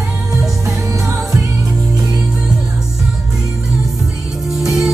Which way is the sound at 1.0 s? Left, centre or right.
Right.